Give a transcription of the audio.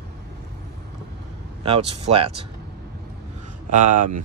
Now it's flat.